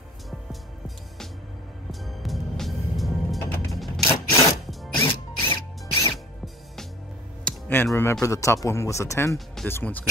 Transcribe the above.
And remember, the top one was a 10. This one's going